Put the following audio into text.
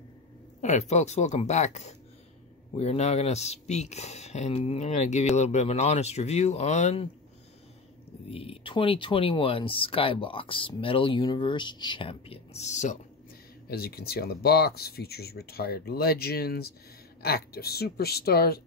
All right, folks, welcome back. We are now going to speak, and I'm going to give you a little bit of an honest review on the 2021 Skybox Metal Universe Champions. So, as you can see on the box, features retired legends, active superstars,